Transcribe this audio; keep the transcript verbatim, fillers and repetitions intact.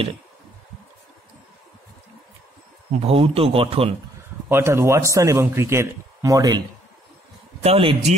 ভৌত গঠন, অর্থাৎ ওয়াটসন এবং ক্রিকের মডেল। তাহলে।